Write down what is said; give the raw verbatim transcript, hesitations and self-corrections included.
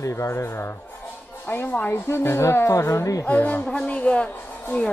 里边的人。哎呀妈呀，就那个做成立体了。嗯，他那个女儿。